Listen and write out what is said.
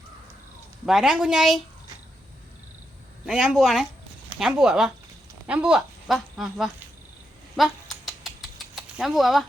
വരാൻ കുഞ്ഞായി. എന്നാ ഞാൻ പോവാണേ, ഞാൻ പോവാ, വാ, ഞാൻ പോവാ, വാ, ആ വാ വാ, ഞാൻ പോവാ, വാ.